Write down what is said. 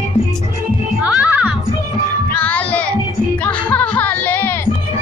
காலு காலு.